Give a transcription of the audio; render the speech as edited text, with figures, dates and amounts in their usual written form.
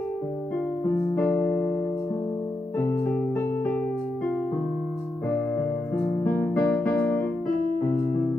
(no speech)